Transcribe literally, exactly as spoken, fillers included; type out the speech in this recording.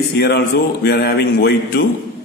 Here also we are having y two.